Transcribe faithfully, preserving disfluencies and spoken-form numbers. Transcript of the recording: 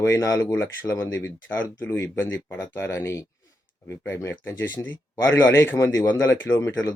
ఇరవై నాలుగు లక్షల మంది విద్యార్థులు ఇబ్బంది పడతారని అభిప్రాయం వ్యక్తం చేసింది. వారిలో అనేక మంది వందల కిలోమీటర్ల.